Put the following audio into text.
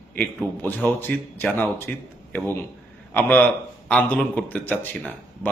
একটু বোঝা উচিত, জানা উচিত। এবং আমরা আন্দোলন করতে চাচ্ছি না।